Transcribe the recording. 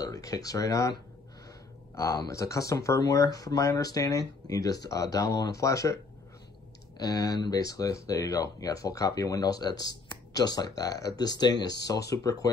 Literally kicks right on. It's a custom firmware from my understanding. You just download and flash it. And basically, there you go. You got a full copy of Windows. It's just like that. This thing is so super quick.